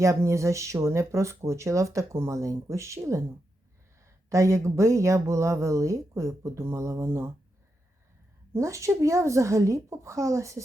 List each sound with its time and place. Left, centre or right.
0.0 s speech: right
8.5 s speech: right